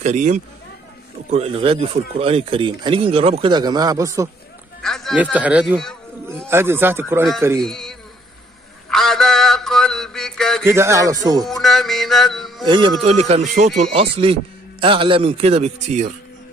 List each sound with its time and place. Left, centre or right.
0.0 s speech: right; by 4.3 s centre
4.8 s a man's voice: centre
7.6 s a man's voice: centre
8.9 s mantra: centre
10.6 s a man's voice: centre
11.4 s music: centre
12.6 s speech: centre